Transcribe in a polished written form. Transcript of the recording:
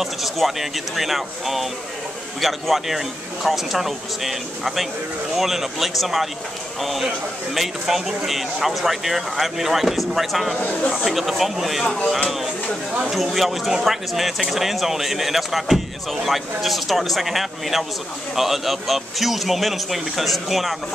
To just go out there and get 3 and out. We got to go out there and cause some turnovers. And I think Orland or Blake, somebody made the fumble, and I was right there. I happened to be in the right place at the right time. I picked up the fumble and do what we always do in practice, man, take it to the end zone, and that's what I did. And so, like, just to start the second half, I mean, that was a huge momentum swing because going out in the